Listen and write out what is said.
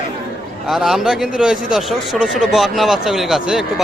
আর আমরা কিন্তু রয়েছি দর্শক ছোট ছোট বকনা বাচ্চাগুলির কাছে একটু।